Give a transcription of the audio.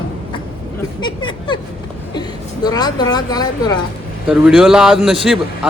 धुरळा धुरळा झालाय धुरळा. तर व्हिडिओला आज नशीब.